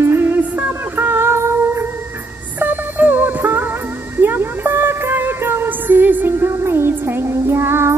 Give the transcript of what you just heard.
心口，心烏淡，飲花雞夠書成都未情有。